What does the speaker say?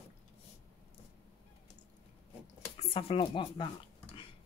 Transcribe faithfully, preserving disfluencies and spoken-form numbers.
Let's have a look what that.